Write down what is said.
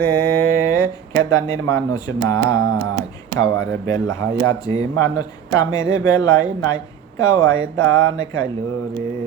রে, খেদানির মানুষ নাই। খাওয়ার বেলায় আছে মানুষ, কামের বেলায় নাই, খাওয়ায় দান খাইল রে।